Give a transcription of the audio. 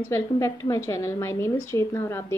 Welcome back to my channel. My name is Chetna और आप देख